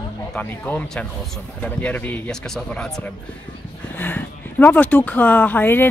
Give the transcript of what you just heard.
Ընտանիքում չեն խոսում։ Ուրեմն երևի ես կսովորացրեմ։ Հիմա որ դուք հայերեն